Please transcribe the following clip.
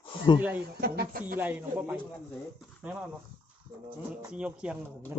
4 ไร่เนาะ ผม 4 ไร่เนาะ บ่ไป แน่นอนเนาะ สิยกเคียง